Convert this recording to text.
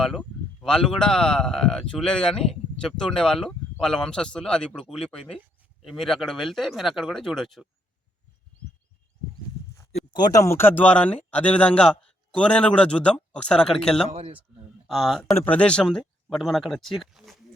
వాళ్ళు కూడా చూడలేదు కానీ చెప్తూ ఉండేవాళ్ళు వాళ్ళ వంశస్థులు. అది ఇప్పుడు కూలిపోయింది. మీరు అక్కడ వెళ్తే మీరు అక్కడ కూడా చూడొచ్చు. కోట ముఖద్వారాన్ని అదేవిధంగా కోనేరు కూడా చూద్దాం. ఒకసారి అక్కడికి వెళ్దాం. ప్రదేశం ఉంది, బట్ మన అక్కడ.